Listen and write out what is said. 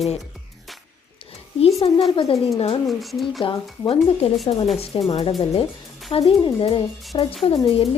ಈ ಸಂದರ್ಭದಲ್ಲಿ ನಾನು ಈಗ ಒಂದು ಕೆಲಸವನ್ನಷ್ಟೇ ಮಾಡಬಲ್ಲೆ. ಅದೇನೆಂದರೆ ಪ್ರಜ್ವಲನ್ನು ಎಲ್ಲಿ.